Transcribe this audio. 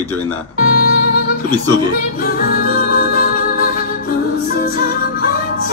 Doing that. Could be Seulgi.